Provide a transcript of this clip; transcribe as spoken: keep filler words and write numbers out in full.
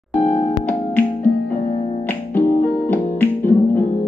(no speech)